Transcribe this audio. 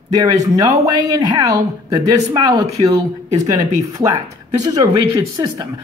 There is no way in hell that this molecule is going to be flat. This is a rigid system.